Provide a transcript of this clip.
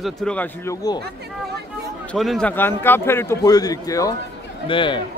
그래서 들어가시려고 저는 잠깐 카페를 또 보여드릴게요. 네.